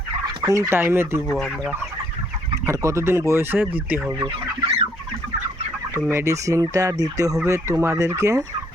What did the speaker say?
কোন টাইমে দিব আমরা আর কতদিন বয়সে দিতে হবে। তো মেডিসিনটা দিতে হবে তোমাদেরকে।